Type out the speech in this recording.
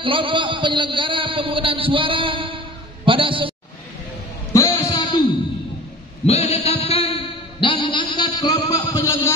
Kelompok penyelenggara pemungutan suara pada ke-1 menetapkan dan mengangkat kelompok penyelenggara.